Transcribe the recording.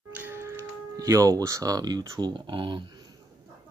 Yo, what's up, YouTube?